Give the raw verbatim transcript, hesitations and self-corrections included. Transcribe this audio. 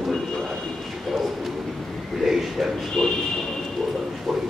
هم اللي بيبعتوا لي الشكاوى وبيقولوا لي العيش ده مش كويس والموضوع ده مش كويس.